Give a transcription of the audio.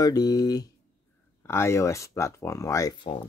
The iOS platform or iPhone.